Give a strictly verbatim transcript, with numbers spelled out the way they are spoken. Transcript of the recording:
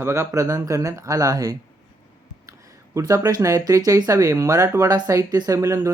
हा बघा प्रदान करण्यात आला आहे. पुढचा प्रश्न आहे, त्रेचाळीसावे मराठवाडा साहित्य संमेलन दोन.